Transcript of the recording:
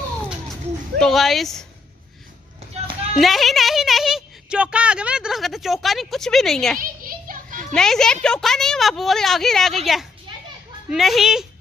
तो गाइस, नहीं नहीं नहीं, चौका आगे वाला दरख्त, चौका नहीं, कुछ भी नहीं है। नहीं जेब, चौका नहीं हुआ, बॉल आगे रह गई है। नहीं।